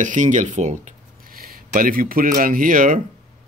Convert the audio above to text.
A single fold. But if you put it on here,